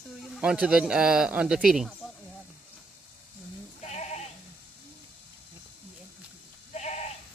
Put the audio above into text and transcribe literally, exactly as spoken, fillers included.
Onto the uh, on the feeding.